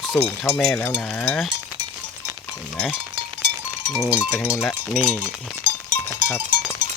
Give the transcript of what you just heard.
สูงเท่าแม่แล้วนะ เห็นไหม นู่นไปทางนู้นแล้วนี่ นะครับ